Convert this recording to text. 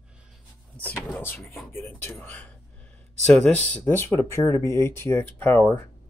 Let's see what else we can get into. So this would appear to be ATxPower.